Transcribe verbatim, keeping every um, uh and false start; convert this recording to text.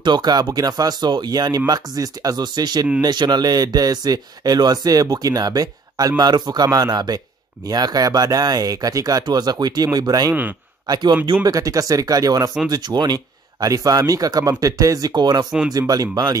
Toka Burkina Faso, yani Marxist Association Nationale des Eloise Burkinabe almaarufu kama Anabe. Miaka ya baadaye, katika hatua za kuhitimu, Ibrahim akiwa mjumbe katika serikali ya wanafunzi chuoni, alifahamika kama mtetezi kwa wanafunzi mbalimbali.